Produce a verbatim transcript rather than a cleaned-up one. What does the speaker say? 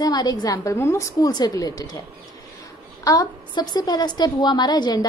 हमारे एग्जाम्पल में वो स्कूल से रिलेटेड है। अब सबसे पहला स्टेप हुआ हमारा एजेंडा।